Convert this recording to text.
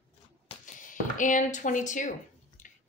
And 22.